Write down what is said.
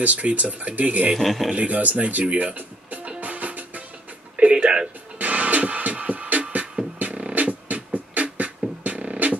The streets of Agege, Lagos, Nigeria. Daily dance.